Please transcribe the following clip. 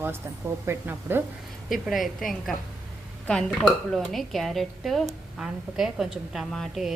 పోస్తాను పోపు పెట్టినప్పుడు. ఇప్పుడైతే ఇంకా కందిపప్పులోని క్యారెట్, ఆనపకాయ, కొంచెం టమాటా.